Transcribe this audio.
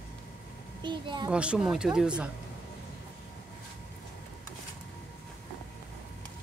Gosto muito de usar.